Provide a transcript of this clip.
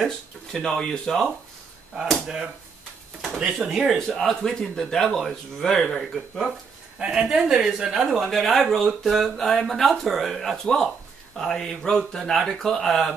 To Know Yourself. And this one here is Outwitting the Devil. It's a very, very good book. And then there is another one that I wrote. I'm an author as well. I wrote an article.